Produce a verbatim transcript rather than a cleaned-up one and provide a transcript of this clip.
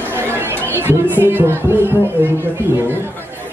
Dulce Complejo Educativo.